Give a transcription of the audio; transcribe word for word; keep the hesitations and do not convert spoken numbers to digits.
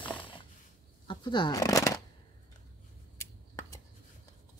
아프다.